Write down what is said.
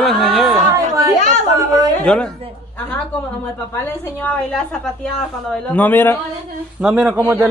Le enseñé. Yo le... Ajá, como el papá le enseñó a bailar zapateada cuando bailó. No mira, no mira cómo es de